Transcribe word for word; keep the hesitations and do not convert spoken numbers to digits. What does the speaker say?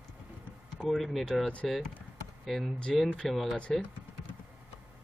কোডিগনেটর আছে, and gen framework আছে।